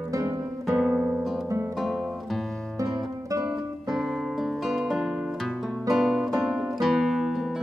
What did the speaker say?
(no speech)